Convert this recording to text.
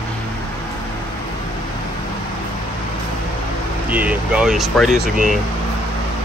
Yeah, go ahead and spray this again.